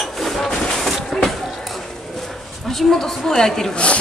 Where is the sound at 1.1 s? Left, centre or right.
Centre.